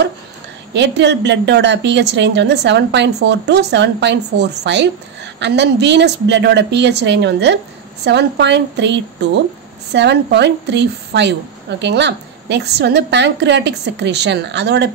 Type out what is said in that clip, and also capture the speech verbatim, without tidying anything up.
Atrial பிளட்டோட pH range வந்து seven point four to seven point four five and then venous பிளட்டோட pH range வந்து seven point three to seven point three five ஓகேங்களா? Next வந்து pancreatic secretion, அதோட.